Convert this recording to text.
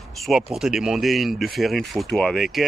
Soit pour te demander de faire une photo avec.